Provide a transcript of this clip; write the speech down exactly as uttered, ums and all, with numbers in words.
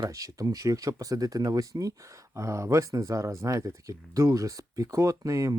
Краще, тому що якщо посадити навесні, а весни зараз, знаєте, такі дуже спекотні.